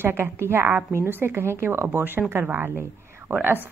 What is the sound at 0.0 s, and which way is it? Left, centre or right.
A woman's voice, right.